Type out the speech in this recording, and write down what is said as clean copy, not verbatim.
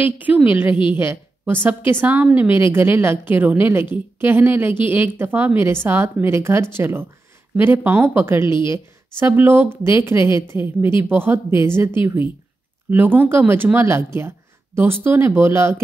क्यों मिल रही है? वो सबके सामने मेरे गले लग के रोने लगी, कहने लगी एक दफ़ा मेरे साथ मेरे घर चलो। मेरे पाँव पकड़ लिए। सब लोग देख रहे थे, मेरी बहुत बेइज्जती हुई। लोगों का मजमा लग गया। दोस्तों ने बोला कि।